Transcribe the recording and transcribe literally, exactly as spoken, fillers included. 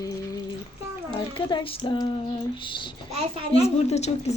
Arkadaşlar. Ben senden Biz burada çok güzel.